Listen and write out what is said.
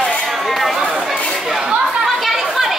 我今日看。